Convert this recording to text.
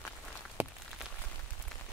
(no speech)